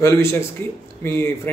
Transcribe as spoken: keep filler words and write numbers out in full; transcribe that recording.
Well విషర్స్కి, me friends.